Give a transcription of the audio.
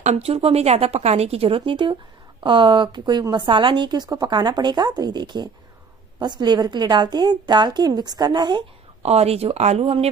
अमचूर को हमें ज़्यादा पकाने की जरूरत नहीं थी, कोई मसाला नहीं कि उसको पकाना पड़ेगा। तो ये देखिए बस फ्लेवर के लिए डालते हैं, डाल के मिक्स करना है। और ये जो आलू हमने